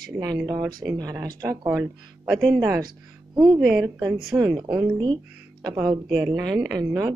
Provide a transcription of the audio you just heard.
Landlords in Maharashtra called Watandars, who were concerned only about their land and not